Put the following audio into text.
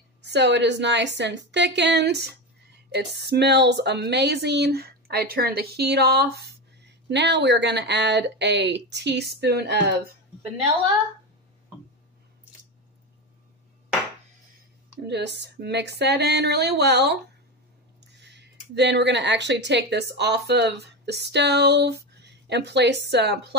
So it is nice and thickened. It smells amazing. I turned the heat off. Now we are going to add a teaspoon of vanilla. And just mix that in really well. Then we're going to actually take this off of the stove and place some